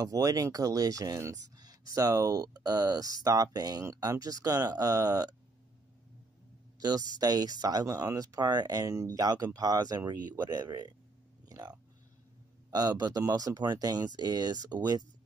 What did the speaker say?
Avoiding collisions. So, stopping. I'm just gonna just stay silent on this part, and y'all can pause and read whatever. But the most important things is with